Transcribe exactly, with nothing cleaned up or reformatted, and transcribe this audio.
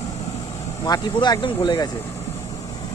মাটি পুরো একদম গলে গেছে।